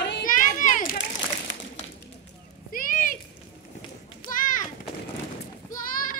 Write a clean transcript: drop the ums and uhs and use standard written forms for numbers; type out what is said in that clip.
7, 6, 5, 4.